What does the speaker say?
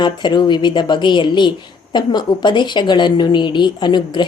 ನಾಥರು ವಿವಿಧ ಬಗೆಯಲ್ಲಿ ತಮ್ಮ ಉಪದೇಶಗಳನ್ನು ನೀಡಿ.